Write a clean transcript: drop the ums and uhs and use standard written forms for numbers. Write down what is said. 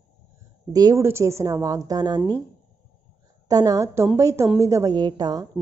దేవుడు చేసిన వాగ్దానాన్ని తన 99వ ఏట.